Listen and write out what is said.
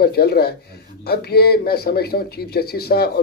पर चल रहा है। अब ये मैं समझता हूँ चीफ जस्टिस साहब और।